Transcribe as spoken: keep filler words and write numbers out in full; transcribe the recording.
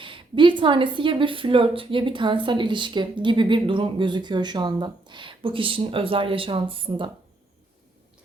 Bir tanesi ya bir flört ya bir tensel ilişki gibi bir durum gözüküyor şu anda bu kişinin özel yaşantısında.